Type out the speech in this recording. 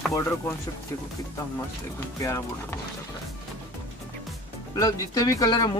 Border concept देखो कितना मस्त एकदम प्यारा बॉर्डर कॉन्सेप्ट है। मतलब जितने भी कलर है।